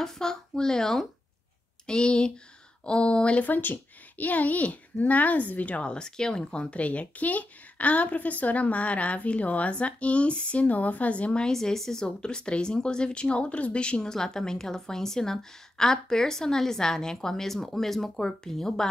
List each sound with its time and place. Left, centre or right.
0.0 s a sound: centre
1.9 s a woman's voice: centre
3.4 s a woman's voice: left
5.8 s speech: centre
11.5 s a woman's voice: centre